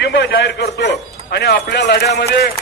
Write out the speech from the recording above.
पाठिंबा जाहीर करतो आणि आपल्या लढ्यामध्ये.